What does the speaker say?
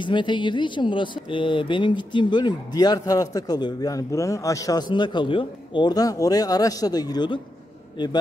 Hizmete girdiği için burası benim gittiğim bölüm diğer tarafta kalıyor. Yani buranın aşağısında kalıyor. Oradan oraya araçla da giriyorduk.